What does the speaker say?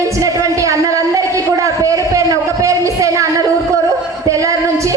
ఇచ్చినటువంటి అన్నలందరికీ కూడా పేరు పేరున, ఒక పేరు మిస్ అయినా అన్నలు ఊరుకోరు. తెల్లారి నుంచి.